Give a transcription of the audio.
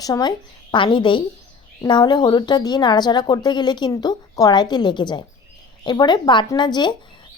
সময় পানি দেই, না হলে হলুদটা দিয়ে নাড়াচাড়া করতে গেলে কিন্তু কড়াইতে লেগে যায়। এরপরে বাটনা যে